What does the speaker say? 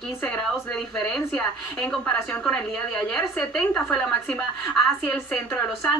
15 grados de diferencia en comparación con el día de ayer. 70 fue la máxima hacia el centro de Los Ángeles.